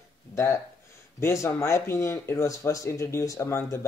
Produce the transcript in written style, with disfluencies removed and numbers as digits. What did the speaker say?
That, based on my opinion, it was first introduced among the